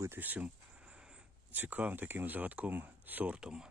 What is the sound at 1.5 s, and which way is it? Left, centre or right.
Speech, right.